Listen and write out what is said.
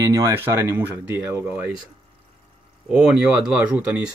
Nije ni ovaj šareni mužjak, di je, evo ga ovaj iza. On i ova dva žuta nisu.